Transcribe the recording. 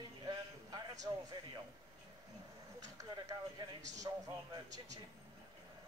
En Arezzo VDL. Goedgekeurde Karel Jennings, zoon van Chin Chin.